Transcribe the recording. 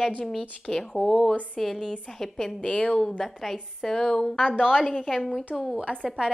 Admite que errou, se ele se arrependeu da traição. A Dolly, que quer muito a separação.